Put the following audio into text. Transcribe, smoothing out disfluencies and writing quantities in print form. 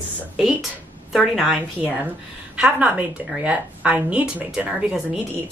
It's 8:39 p.m. Have not made dinner yet. I need to make dinner because I need to eat.